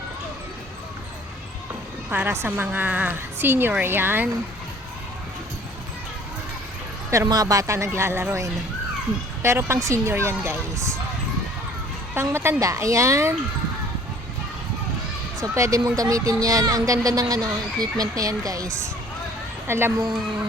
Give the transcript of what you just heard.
Para sa mga senior yan. Pero mga bata naglalaro eh, no? Pero pang senior yan, guys. Pang matanda, ayan. So, pwede mong gamitin yan. Ang ganda ng ano, equipment na yan, guys. Alam mong